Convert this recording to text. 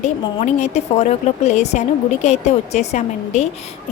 Morning అయితే 4 o'clock లేసాను, గుడికి అయితే వచ్చేసామండి.